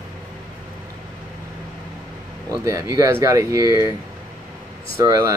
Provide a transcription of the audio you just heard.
Well, damn, you guys got it here. Storyline.